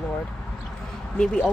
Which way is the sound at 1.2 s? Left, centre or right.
Centre.